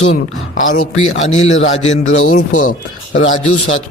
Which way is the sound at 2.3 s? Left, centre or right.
Left.